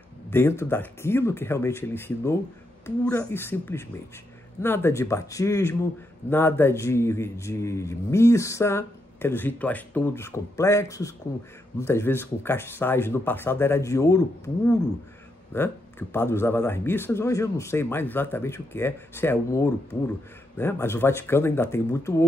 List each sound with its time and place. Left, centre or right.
0.3 s a man's voice: centre